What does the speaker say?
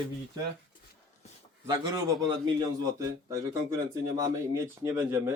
Widzicie? Za grubo ponad 1 000 000 złotych, także konkurencji nie mamy i mieć nie będziemy.